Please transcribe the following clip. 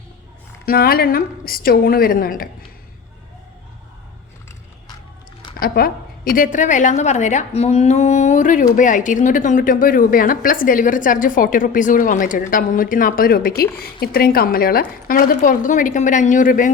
നാലെണ്ണം സ്റ്റോണ് വരുന്നുണ്ട്. അപ്പോൾ ഇത് എത്ര വില എന്ന് പറഞ്ഞുതരാം. 300 രൂപയായിട്ട് 299 രൂപയാണ്. Plus delivery charge 40 rupees കൂടി വന്നിട്ടുണ്ട് കേട്ടോ. 340 രൂപയ്ക്ക് ഇത്രയും കമ്മലുകൾ. നമ്മളത് പുറത്തുനിന്ന് മേടിക്കുമ്പോൾ ഒരു 500 രൂപയും.